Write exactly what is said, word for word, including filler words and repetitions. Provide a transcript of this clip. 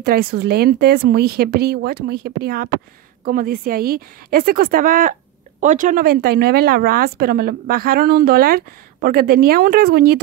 Trae sus lentes, muy hippity, what, muy hippity hop, como dice ahí. Este costaba ocho noventa y nueve en la Ross, pero me lo bajaron un dólar porque tenía un rasguñito.